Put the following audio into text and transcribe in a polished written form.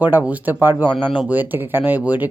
বুঝতে পারবে অন্যান্য বইয়ের থেকে কেন এই বইটি।